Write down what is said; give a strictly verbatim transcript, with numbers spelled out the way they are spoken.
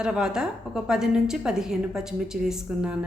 తర్వాత ఒక పది నుంచి పదిహేను పచ్చిమిర్చి వేసుకున్నాను.